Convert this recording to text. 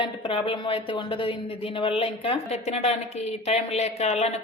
ఎలాంటి ప్రాబ్లం అయితే ఉండదు దీనివల్ల. ఇంకా అంటే తినడానికి టైం లేక అలానే.